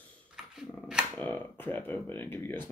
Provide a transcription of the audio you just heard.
Oh crap, I hope I didn't give you guys